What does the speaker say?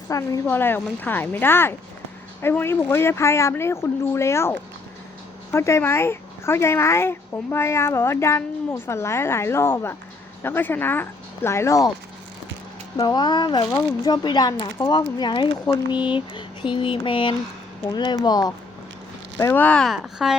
สั้นไม่เพราะอะไรหรอกมันถ่ายไม่ได้ ไอ้พวกนี้ผมก็จะพยายามเล่นให้คุณดูแล้ว เข้าใจไหม เข้าใจไหม ผมพยายามแบบว่าดันโหมดฝันร้ายหลายรอบอะแล้วก็ชนะหลายรอบ แบบว่าผมชอบไปดันอะเพราะว่าผมอยากให้ทุกคนมีTV Man ผมเลยบอก ไปว่าใคร